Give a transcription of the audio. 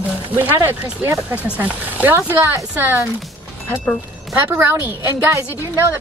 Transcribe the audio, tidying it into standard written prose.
We have it Christmas time. We also got some pepperoni. And guys, did you know that